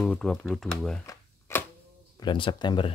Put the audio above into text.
2022 bulan September.